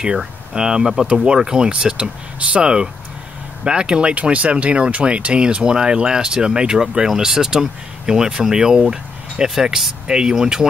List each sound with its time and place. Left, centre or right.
0.0 s speech: centre